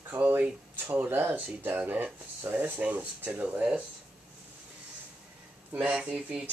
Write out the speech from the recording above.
Coley told us he done it, so his name is to the list. Matthew.